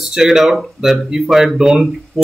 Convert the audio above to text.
Check it out that if I don't put